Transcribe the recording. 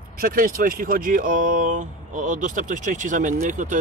Przekleństwo, jeśli chodzi o dostępność części zamiennych, no to